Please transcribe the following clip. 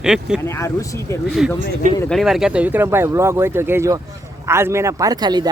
અને આ ઋષિ, તે ઋષિ ગમે ઘણી ઘણી વાર કહેતો, વિક્રમભાઈ, વ્લોગ હોય તો કહેજો. આજ મેં એના પારખા લીધા.